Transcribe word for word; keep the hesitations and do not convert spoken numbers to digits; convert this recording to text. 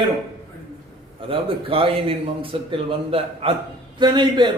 அதாவது காயினின் வம்சத்தில் வந்த அத்தனை பேரும்.